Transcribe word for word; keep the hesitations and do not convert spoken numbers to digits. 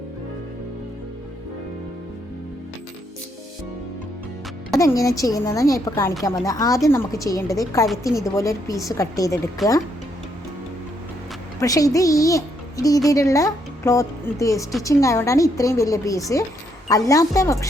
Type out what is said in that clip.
അതെങ്ങനെ ചെയ്യുന്നതെന്ന് ഞാൻ ഇപ്പോൾ കാണിക്കാൻ പോകുന്നത്. ആദ്യം നമുക്ക് ചെയ്യേണ്ടത് കഴുത്തിന് ഇതുപോലെ ഒരു പീസ് കട്ട് ചെയ്തെടുക്കുക. പക്ഷേ ഇത് ഈ രീതിയിലുള്ള ക്ലോത്ത് സ്റ്റിച്ചിങ് ആയതുകൊണ്ടാണ് ഇത്രയും വലിയ പീസ്. അല്ലാത്ത പക്ഷം.